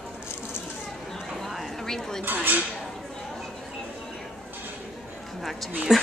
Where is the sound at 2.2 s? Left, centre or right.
Right.